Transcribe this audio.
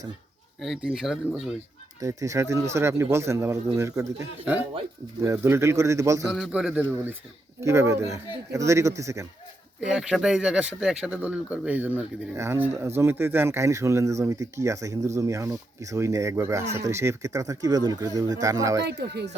এই 3-3.5 বছর হয়েছে। তো এই 3-3.5 বছরে আপনি বলছেন যে আমার দলিল করে দিতে? হ্যাঁ। দলিল টলিল করে দিতে বলছেন? দলিল করে দেবে বলেছে। কিভাবে দেবে? এত দেরি করতেছে কেন? এই একসাথে এই জায়গার সাথে একসাথে দলিল করবে, এই জন্য আর কি দেরি। এখন জমিতে যে এখন কাহিনী শুনলেন যে জমিতে কি আছে, হিন্দুর জমি এখনো কিছু হই নাই, একভাবে আছে, তাহলে সেই ক্ষেত্রে আপনার কিভাবে দলিল করে দেবে তার না হয়?